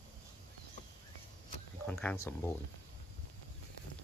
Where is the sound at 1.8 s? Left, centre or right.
Centre.